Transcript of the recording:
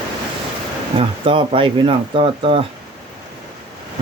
ต่อไปพี่น้อง ต่อ ต่อ